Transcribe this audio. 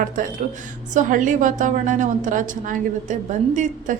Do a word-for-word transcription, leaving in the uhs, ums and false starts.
ಆಡ್ತಾಯಿದ್ರು. So ಹಳ್ಳಿ ವಾತಾವರಣನೇ ಒಂಥರ ಚೆನ್ನಾಗಿರುತ್ತೆ. ಬಂದಿದ್ದ.